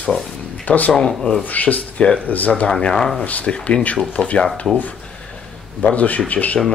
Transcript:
To są wszystkie zadania z tych 5 powiatów. Bardzo się cieszymy.